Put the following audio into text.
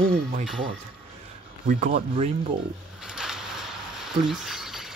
Oh my god. We got rainbow. Please.